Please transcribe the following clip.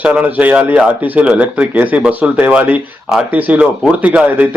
ప్రక్షాళన చేయాలి, ఆర్టీసీలో ఎలక్ట్రిక్ ఏసీ బస్సులు తేవాలి, ఆర్టీసీలో పూర్తిగా ఏదైతే